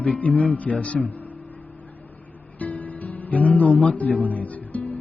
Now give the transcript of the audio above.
Beklemiyorum ki Yasemin. Yanında olmak bile bana yetiyor.